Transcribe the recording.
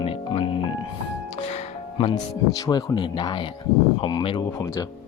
เนี่ยมันช่วยคนอื่นได้อะผมไม่รู้ผมจะ